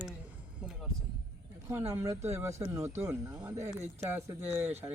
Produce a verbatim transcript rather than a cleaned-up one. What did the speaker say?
মনে করছেন? এখন আমরা তো এবছর নতুন, আমাদের ইচ্ছা আছে যে সাড়ে।